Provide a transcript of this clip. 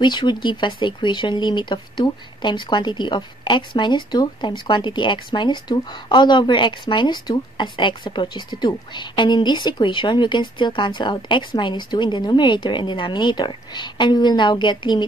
Which would give us the equation limit of 2 times quantity of x minus 2 times quantity x minus 2 all over x minus 2 as x approaches to 2. And in this equation, we can still cancel out x minus 2 in the numerator and denominator. And we will now get limit